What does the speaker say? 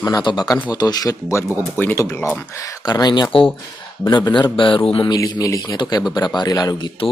Atau bahkan photoshoot buat buku-buku ini tuh belum. Karena ini aku benar-benar baru memilih-milihnya tuh kayak beberapa hari lalu gitu.